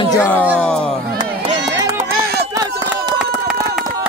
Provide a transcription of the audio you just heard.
Poncho.